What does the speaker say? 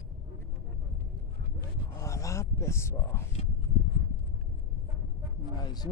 Olha lá, pessoal. Mais um.